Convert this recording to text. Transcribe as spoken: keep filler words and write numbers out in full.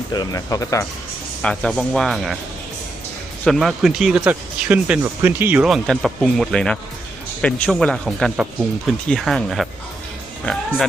เติมนะเขาก็จะ อาจจะว่างๆอ่ะ ส่วนมากพื้นที่ก็จะขึ้นเป็นแบบพื้นที่อยู่ระหว่างการปรับปรุงหมดเลยนะ เป็นช่วงเวลาของการปรับปรุงพื้นที่ห้างนะครับ อ่ะด้าน